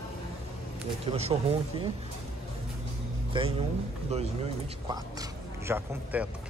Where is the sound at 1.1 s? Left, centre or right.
Right.